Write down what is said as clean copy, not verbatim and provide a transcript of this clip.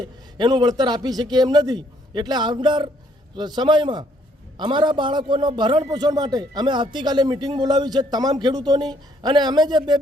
એનું વળતર આપી શકીએ એમ નથી. એટલે આવનાર સમયમાં અમારા બાળકોનો ભરણ પોષણ માટે અમે આવતીકાલે મિટિંગ બોલાવી છે તમામ ખેડૂતોની અને અમે જે બે